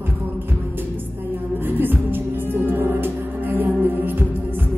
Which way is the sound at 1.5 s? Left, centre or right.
Right.